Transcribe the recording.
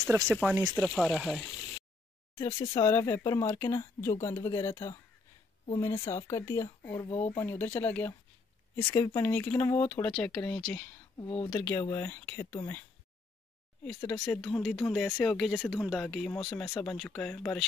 इस तरफ से पानी इस तरफ आ रहा है। इस तरफ से सारा वेपर मार के ना जो गंद वगैरह था वो मैंने साफ़ कर दिया और वो पानी उधर चला गया। इसका भी पानी निकल गया ना, वो थोड़ा चेक करें नीचे, वो उधर गया हुआ है खेतों में। इस तरफ से धुंध ही धुंध ऐसे हो गई जैसे धुंध आ गई, मौसम ऐसा बन चुका है बारिश।